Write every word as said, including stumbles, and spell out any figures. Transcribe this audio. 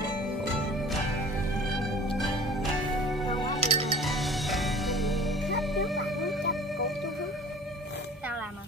Ngon quá đi rồi. Mình hết nước là nước chấm của chú Phước. Tao làm à?